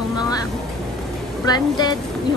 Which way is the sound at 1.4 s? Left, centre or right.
Centre.